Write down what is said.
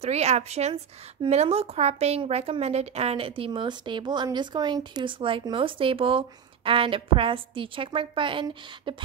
Three options: minimal cropping, recommended, and the most stable. I'm just going to select most stable and press the checkmark button.